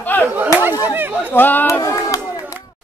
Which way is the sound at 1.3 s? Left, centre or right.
Left.